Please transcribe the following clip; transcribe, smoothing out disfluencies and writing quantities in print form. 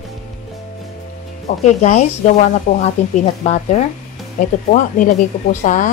Okay guys, gawa na po ang ating peanut butter. Ito po, nilagay ko po sa